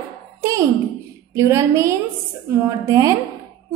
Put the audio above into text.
thing. Plural means more than.